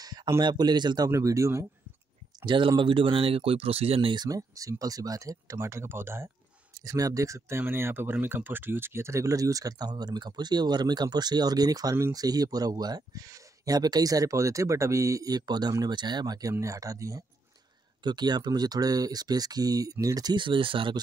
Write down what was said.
अब मैं आपको लेके चलता हूँ अपने वीडियो में। ज़्यादा लंबा वीडियो बनाने का कोई प्रोसीजर नहीं इसमें, सिंपल सी बात है। टमाटर का पौधा है, इसमें आप देख सकते हैं मैंने यहाँ पे vermi compost use किया था, रेगुलर यूज करता हूँ वर्मी कंपोस्ट। ये वर्मी कंपोस्ट ये ऑर्गेनिक फार्मिंग से ही ये पूरा हुआ है। यहाँ पे कई सारे पौधे थे, बट अभी एक पौधा हमने बचाया, बाकी हमने हटा दिए हैं क्योंकि यहाँ पे मुझे थोड़े स्पेस की नीड थी, इस वजह से सारा कुछ।